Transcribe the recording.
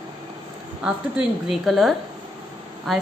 After doing grey color, I